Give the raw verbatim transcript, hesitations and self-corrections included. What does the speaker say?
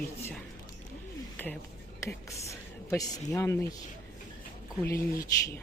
Дивіться, кекс весняний Кулиничі.